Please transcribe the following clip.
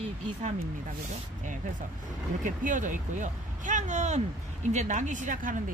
2, 3입니다. 그죠? 예, 그래서 이렇게 피어져 있고요. 향은 이제 나기 시작하는데.